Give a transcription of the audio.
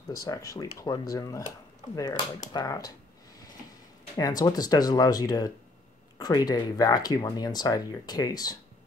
This actually plugs in there like that. And so what this does is allows you to create a vacuum on the inside of your case.